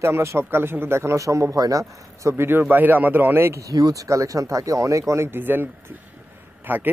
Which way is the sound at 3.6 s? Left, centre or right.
Right.